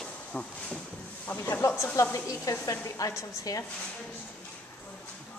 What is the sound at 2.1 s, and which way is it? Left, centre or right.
A woman's voice, left.